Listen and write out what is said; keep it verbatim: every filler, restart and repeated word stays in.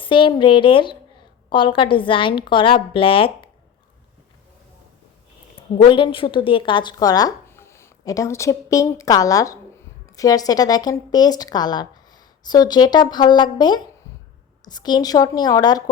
Same রেডের কলকা design করা, ব্ল্যাক গোল্ডেন সুতো দিয়ে কাজ করা। এটা হচ্ছে pink colour. Viewers, এটা দেখেন paste colour. So যেটা ভাল লাগবে স্ক্রিনশট নিয়ে অর্ডার।